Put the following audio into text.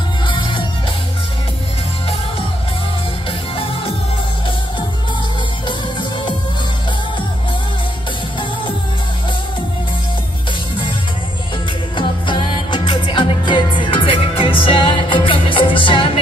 ความฝันคนที่เอานั้นคิดถึงเธอก็คือฉันความรู้สึกที่ฉัน